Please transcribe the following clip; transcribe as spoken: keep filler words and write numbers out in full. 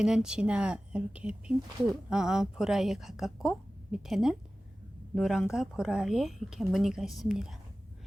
얘는 진한 이렇게 핑크 어, 어, 보라에 가깝고 밑에는 노랑과 보라에 이렇게 무늬가 있습니다.